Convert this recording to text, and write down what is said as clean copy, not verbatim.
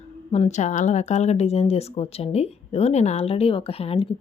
మనం చాలా రకాలుగా డిజైన్ చేసుకోవచ్చండి. ఇదిగో నేను ఆల్రెడీ ఒక హ్యాండ్కి.